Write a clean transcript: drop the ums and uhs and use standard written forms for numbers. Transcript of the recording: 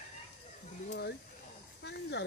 দুলু ভাই, তাইন যার।